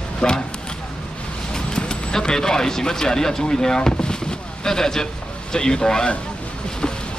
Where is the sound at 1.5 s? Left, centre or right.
Centre.